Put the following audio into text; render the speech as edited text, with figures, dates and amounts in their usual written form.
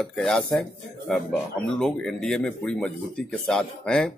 कयास है। अब हम लोग एनडीए में पूरी मजबूती के साथ हैं।